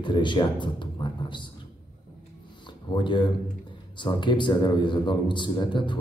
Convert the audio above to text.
És játszottuk már párszor. Hogy, szóval képzeld el, hogy ez a dal úgy született,